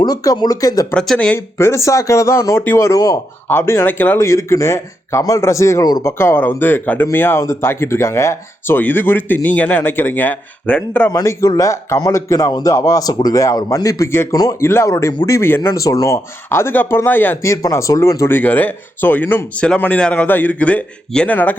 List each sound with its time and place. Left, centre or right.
0.0 s speech: left
0.9 s speech: centre
1.5 s a man's voice: left
4.2 s a man's voice: left
10.7 s speech: centre
11.1 s a man's voice: left
13.4 s a man's voice: left
14.1 s speech: left
15.7 s speech: left
17.4 s a man's voice: left
18.3 s speech: left
19.8 s speech: centre
20.1 s speech: left